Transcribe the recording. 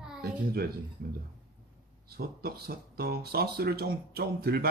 이렇게 해줘야지 먼저. 소떡소떡 소스를 좀 덜.